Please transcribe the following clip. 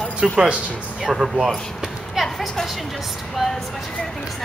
Two questions for her blog. Yeah, the first question just was, what's your favorite thing to snack?